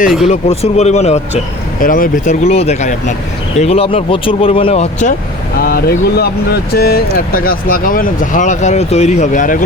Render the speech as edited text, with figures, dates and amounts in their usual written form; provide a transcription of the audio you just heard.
এইগুলো প্রচুর পরিমাণে হচ্ছে। এর আমি ভেতরগুলোও দেখাই আপনার। এগুলো আপনার প্রচুর পরিমাণে হচ্ছে। আর এগুলো আপনার হচ্ছে একটা গাছ লাগাবেন, ঝাড় আকারে তৈরি হবে। আর এগুলো।